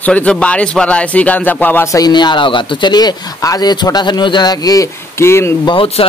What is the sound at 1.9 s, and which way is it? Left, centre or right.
Speech, left.